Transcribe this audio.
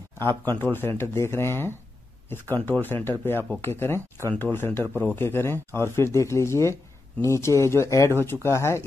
आप control centre देख रहे हैं, इस कंट्रोल सेंटर पे आप ओके करें, कंट्रोल सेंटर पर ओके करें और फिर देख लीजिए नीचे ये जो ऐड हो चुका है।